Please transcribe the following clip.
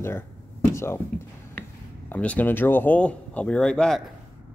There. So I'm just going to drill a hole. I'll be right back.